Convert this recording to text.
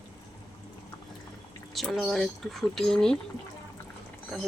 চলো আবার একটু ফুটিয়ে নিই। তাহলে।